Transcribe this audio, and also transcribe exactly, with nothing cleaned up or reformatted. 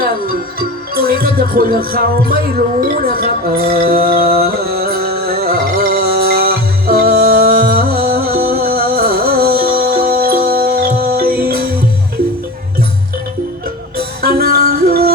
ตรงนี้ก็จะคุยกับเขาไม่รู้นะครับ เออ เออ อนา